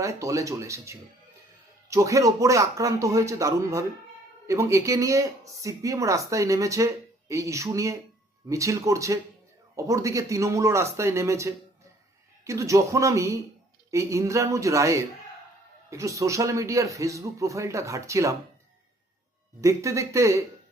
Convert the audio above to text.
প্রায় তলে চলে এসেছিল। চোখের ওপরে আক্রান্ত হয়েছে দারুণভাবে এবং একে নিয়ে সিপিএম রাস্তায় নেমেছে, এই ইস্যু নিয়ে মিছিল করছে, অপরদিকে তৃণমূলও রাস্তায় নেমেছে। কিন্তু যখন আমি এই ইন্দ্রানুজ রায়ের একটু সোশ্যাল মিডিয়ার ফেসবুক প্রোফাইলটা ঘাটছিলাম, দেখতে দেখতে